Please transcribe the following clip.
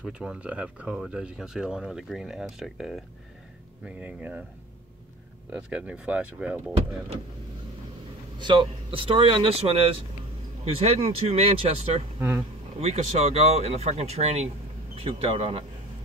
Which ones that have codes, as you can see, the one with the green asterisk there, meaning that's got a new flash available. And so the story on this one is, he was heading to Manchester a week or so ago, and the fucking tranny puked out on it.